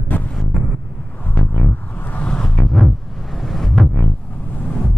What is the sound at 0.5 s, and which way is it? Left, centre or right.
Vehicle, centre.